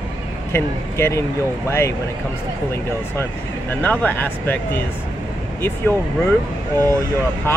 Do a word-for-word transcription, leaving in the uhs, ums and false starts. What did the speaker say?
can get in your way when it comes to pulling girls home. Another aspect is if your room or your apartment